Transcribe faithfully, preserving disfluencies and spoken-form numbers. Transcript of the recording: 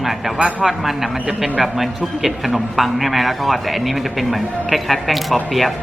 อ่ะแต่ว่าทอดมันอ่ะมันจะเป็นแบบเหมือนชุบเกล็ดขนมปังใช่ไหมแล้วทอดแต่อันนี้มันจะเป็นเหมือนคล้ายๆแป้งปอเปี๊ยะ